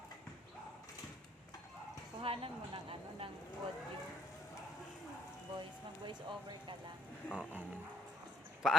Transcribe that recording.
Kuhanan mo ng ano, ng audio. Voice, mag-voice over ka lang. Oo.